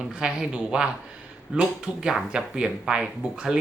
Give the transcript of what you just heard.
คนไข้ให้ดูว่า ลุคทุกอย่างจะเปลี่ยนไปบุคลิก